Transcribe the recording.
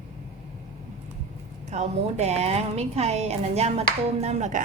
ข้าวหมูแดงมีไข่อันนั้นยางมะตูมน้ำแล้วก็